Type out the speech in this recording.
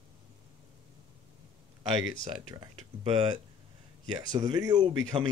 I get sidetracked. But yeah, so the video will be coming